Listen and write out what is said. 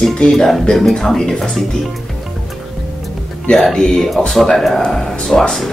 Dan Birmingham University. Ya, di Oxford ada SOAS.